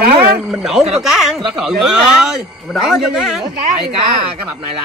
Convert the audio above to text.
Mình đổ cho cá ăn. Đất rồi ơi. Mình đổ cho cá ăn. Cá mập này là.